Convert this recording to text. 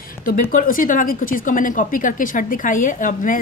तो बिल्कुल उसी तरह की कुछ चीज़ को मैंने कॉपी करके शर्ट दिखाई है। अब मैं